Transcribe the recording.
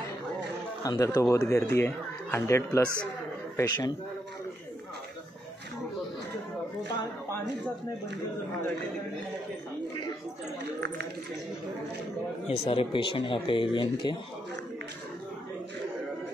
अंदर तो बहुत गर्दी है, 100+ पेशेंट। ये सारे पेशेंट यहाँ पे एवीएन के।